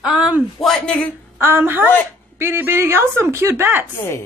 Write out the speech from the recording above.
What, nigga? Hi. What? Bitty bitty, y'all some cute bats. Yeah.